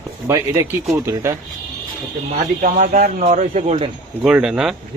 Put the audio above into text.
ভাই এটা কি কবুতর এটা? মাদি কামাগার, নর হইছে গোল্ডেন। গোল্ডেন। হ্যাঁ।